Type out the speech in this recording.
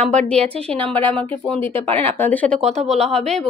Number দিয়ে আছে, সেই নাম্বারে আমাকে ফোন দিতে পারেন, আপনাদের সাথে কথা বলা হবে। এবং